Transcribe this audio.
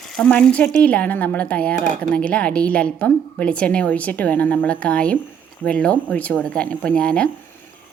അപ്പം മൺചട്ടിയിലാണ് നമ്മൾ തയ്യാറാക്കുന്നതെങ്കിൽ അടിയിലല്പം വെളിച്ചെണ്ണ ഒഴിച്ചിട്ട് വേണം നമ്മൾ കായും വെള്ളവും ഒഴിച്ചു കൊടുക്കാൻ. ഇപ്പോൾ ഞാൻ